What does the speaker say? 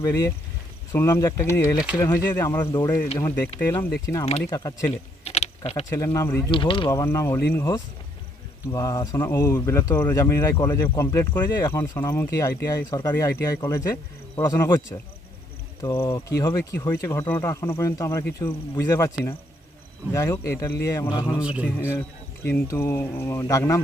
বেরিয়ে শুনলাম যে একটা কি রেল অ্যাক্সিডেন্ট হয়েছে। দিয়ে আমরা দৌড়ে যখন দেখতে এলাম, দেখছি না আমারই কাকার ছেলে। কাকার ছেলের নাম রিজু ঘোষ, বাবার নাম অলিন ঘোষ। বা সোনা ও বেলেতোড় যামিনী রায় কলেজে কমপ্লিট করেছে, এখন সোনামুখী আইটিআই, সরকারি আইটিআই কলেজে পড়াশোনা করছে। তো কীভাবে কী হয়েছে ঘটনাটা এখনও পর্যন্ত আমরা কিছু বুঝতে পারছি না। যাই হোক, এটা নিয়ে আমরা এখন কিন্তু ডাকনাম।